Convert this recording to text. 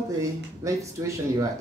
The life situation you are.